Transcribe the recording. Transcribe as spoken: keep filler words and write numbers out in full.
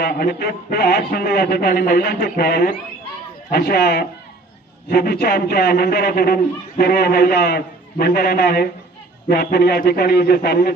आणि ते ते आठ संघ या ठिकाणी महिलांचे खेळावेत अशा शुभेच्छा आमच्या मंडळाकडून सर्व महिला मंडळांना आहे की आपण या ठिकाणी जे सामने.